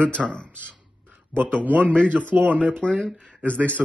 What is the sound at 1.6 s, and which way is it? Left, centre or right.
Speech, right.